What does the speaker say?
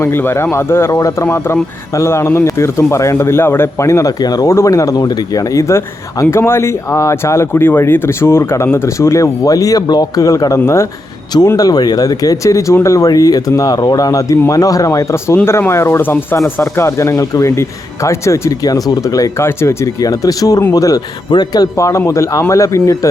വരാം. അത് റോഡ് എത്രമാത്രം നല്ലതാണെന്നും തീർത്തും പറയേണ്ടതില്ല. അവിടെ പണി നടക്കുകയാണ്, റോഡ് പണി നടന്നുകൊണ്ടിരിക്കുകയാണ്. ഇത് അങ്കമാലി ചാലക്കുടി വഴി തൃശ്ശൂർ കടന്ന്, തൃശ്ശൂരിലെ വലിയ ബ്ലോക്കുകൾ കടന്ന് ചൂണ്ടൽ വഴി, അതായത് കേച്ചേരി ചൂണ്ടൽ വഴി എത്തുന്ന റോഡാണ്. അതിമനോഹരമായ, എത്ര സുന്ദരമായ റോഡ് സംസ്ഥാന സർക്കാർ ജനങ്ങൾക്ക് വേണ്ടി കാഴ്ചവെച്ചിരിക്കുകയാണ് സുഹൃത്തുക്കളെ, കാഴ്ചവെച്ചിരിക്കുകയാണ്. തൃശ്ശൂർ മുതൽ പുഴയ്ക്കൽ പാടം മുതൽ അമല പിന്നിട്ട്